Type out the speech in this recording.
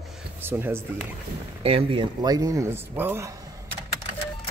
This one has the ambient lighting as well.